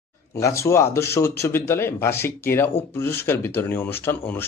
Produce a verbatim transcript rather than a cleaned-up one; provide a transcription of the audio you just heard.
গাছুয়া আদর্শ উচ্চ বিদ্যালয়ে বার্ষিক ক্রীড়া ও পুরস্কার বিতরণী অনুষ্ঠান অনুষ্ঠিত।